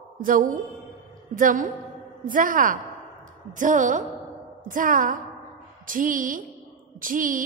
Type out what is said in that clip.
जौ, जम, जहा, झ, झा, झी, झी.